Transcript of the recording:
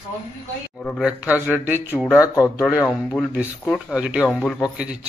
ମୋର breakfast ready, ଚୁଡ଼ା, କଦଳୀ, ଅମୁଲ ବିସ୍କୁଟ। ଆଜି ଟିକେ ଅମୁଲ ପକେଇଛି।